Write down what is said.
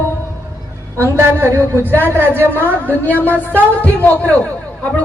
અંગદાન કર્યું. ગુજરાત રાજ્યમાં દુનિયામાં સૌથી મોખરો આપણું.